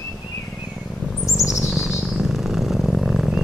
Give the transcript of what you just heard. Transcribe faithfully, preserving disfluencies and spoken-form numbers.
(no speech)